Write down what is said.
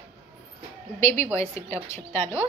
Baby bye సిప్టాప్ చెప్తాను.